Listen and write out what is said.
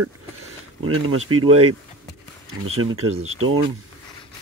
Went into my Speedway. I'm assuming because of the storm.